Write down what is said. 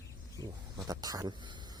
โอ้มาตรฐาน